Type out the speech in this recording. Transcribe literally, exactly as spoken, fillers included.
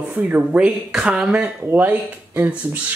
Feel free to rate, comment, like, and subscribe.